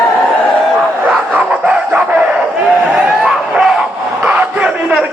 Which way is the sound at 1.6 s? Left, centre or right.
Centre.